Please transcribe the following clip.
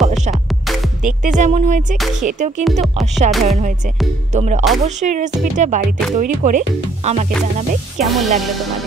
কষা। দেখতে যেমন হয়েছে, খেতেও কিন্তু অসাধারণ হয়েছে। তোমরা অবশ্যই রেসিপিটা বাড়িতে তৈরি করে আমাকে জানাবে কেমন লাগলো তোমাদের।